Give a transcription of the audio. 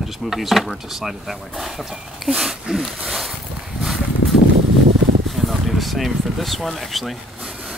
I just move these over to slide it that way. That's all. Okay. And I'll do the same for this one, actually.